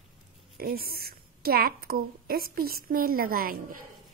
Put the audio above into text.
इस कैप को इस पीस में लगाएंगे।